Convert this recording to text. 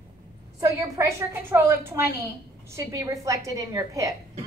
So your pressure control of 20 should be reflected in your PIP.